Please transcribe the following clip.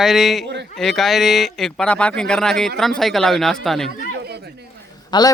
આયરી એક, આયરી એક, પરા પાર્કિંગ કરી નાખી. ત્રણ સાયકલ આવી નાસ્તાની. હાલે.